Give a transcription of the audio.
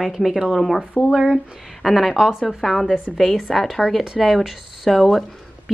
I can make it a little more fuller. And then I also found this vase at Target today, which is so